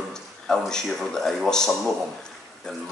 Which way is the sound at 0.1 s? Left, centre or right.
Centre.